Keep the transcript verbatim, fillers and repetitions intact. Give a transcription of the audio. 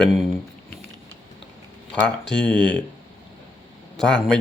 เป็น พระที่ สร้างไม่